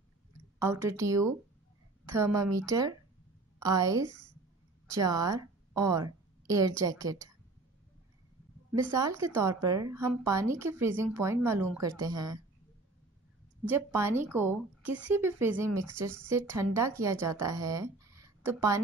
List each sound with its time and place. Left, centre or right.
0.6 s a woman's voice: centre
8.9 s speech: centre
13.7 s speech: centre